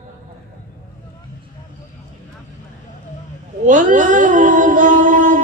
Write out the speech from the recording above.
والأرض.